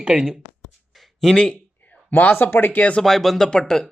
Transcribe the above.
കഴിഞ്ഞു. ഇനി മാസപ്പടി കേസുമായി ബന്ധപ്പെട്ട്